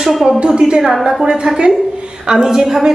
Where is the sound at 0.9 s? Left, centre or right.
Centre.